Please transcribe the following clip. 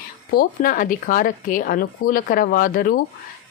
ಪೋಪ್ನ ಅಧಿಕಾರಕ್ಕೆ ಅನುಕೂಲಕರವಾದರೂ.